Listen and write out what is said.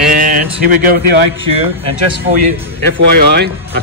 And here we go with the iQue. And just for you, FYI, I